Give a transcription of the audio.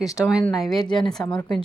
ఇష్టమైన నైవేద్యాన్ని సమర్పించు.